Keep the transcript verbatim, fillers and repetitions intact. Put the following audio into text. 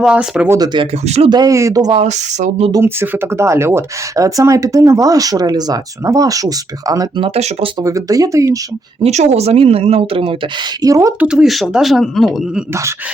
Вас, приводити якихось людей до вас, однодумців і так далі. От е, це має піти на вашу реалізацію, на ваш успіх, а не на те, що просто ви віддаєте іншим, нічого взамін не- не отримуєте. І рот тут вийшов, даже, ну, даже,